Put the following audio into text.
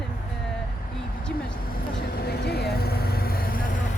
I widzimy, co się tutaj dzieje na drodze.